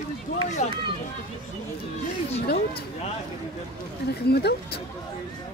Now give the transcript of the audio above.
Dood. En ik me dood.